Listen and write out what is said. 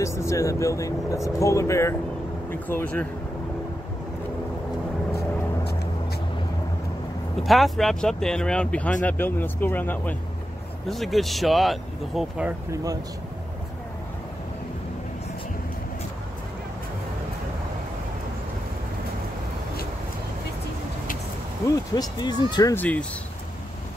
Distance there, that building. That's a polar bear enclosure. The path wraps up, Dan, around behind that building. Let's go around that way. This is a good shot of the whole park, pretty much. Ooh, twisties and turnsies.